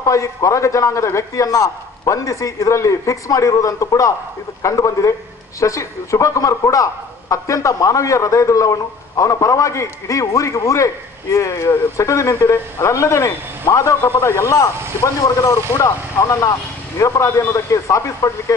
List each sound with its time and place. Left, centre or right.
0.0 s a man's voice: left